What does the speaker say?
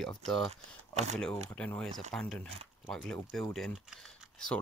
Of the other little, I don't know what it is, abandoned like little building. Sort of.